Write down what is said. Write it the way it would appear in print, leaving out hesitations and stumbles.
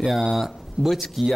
也买一支。